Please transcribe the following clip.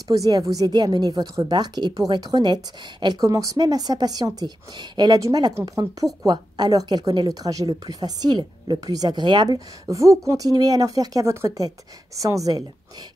Disposée à vous aider à mener votre barque et pour être honnête, elle commence même à s'impatienter. Elle a du mal à comprendre pourquoi, alors qu'elle connaît le trajet le plus facile, le plus agréable, vous continuez à n'en faire qu'à votre tête, sans elle.